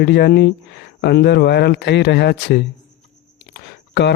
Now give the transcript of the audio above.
મીડિયાની અંદર વાયરલ થઈ રહ્યા છે. કારણ.